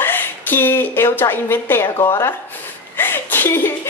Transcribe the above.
Que eu já inventei agora. Que